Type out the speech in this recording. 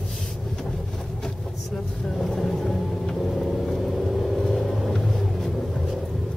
It's not.